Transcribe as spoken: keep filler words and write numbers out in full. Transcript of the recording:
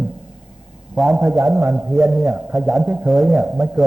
ความขยันหมั่นเพียรเนี่ยขยันเฉยๆเนี่ยมันเกิด